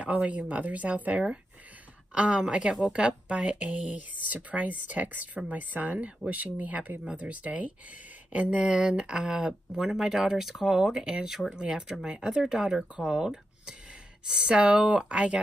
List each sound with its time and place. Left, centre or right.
0.0 s speech: right
2.1 s speech: right